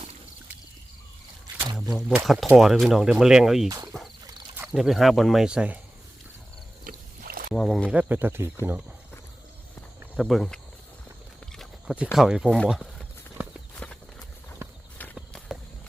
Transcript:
บ่คัดทอเด้อพี่น้องเดี๋ยวมาแรงเอาอีก เดี๋ยวไปหาบอลใหม่ใส่ ว่าวังนี้ก็ไปตะถือพี่น้อง ตะเบิง เขาสิเข้าให้ผมบ่